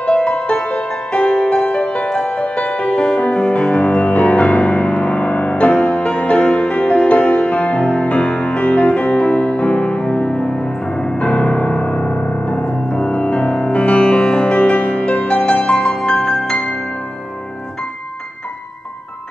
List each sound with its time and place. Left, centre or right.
0.0 s music: centre